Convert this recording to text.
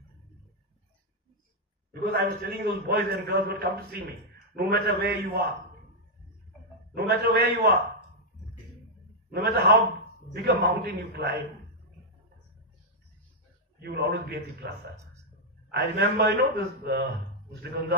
Because I was telling those boys and girls who had come to see me, no matter where you are, no matter where you are, no matter how big a mountain you climb, you will always be a Tiprasa. I remember, you know, this Mr. Gonzalez.